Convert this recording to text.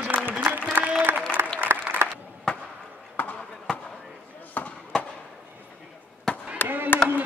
Reconocimiento.